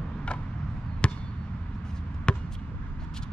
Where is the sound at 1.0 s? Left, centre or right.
Left.